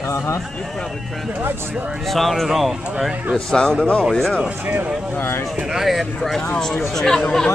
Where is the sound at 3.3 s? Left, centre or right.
Centre.